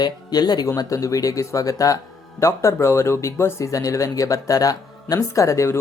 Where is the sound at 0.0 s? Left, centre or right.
Left.